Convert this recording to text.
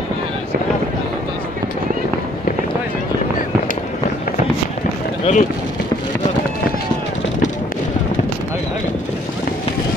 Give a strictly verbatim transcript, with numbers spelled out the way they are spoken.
Salud.